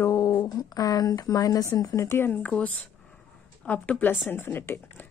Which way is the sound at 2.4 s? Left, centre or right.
Centre.